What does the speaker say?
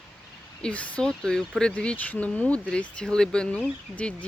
І в сотую предвічну мудрість глибину дідів.